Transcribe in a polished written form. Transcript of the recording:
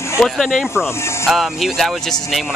What's that name from? That was just his name when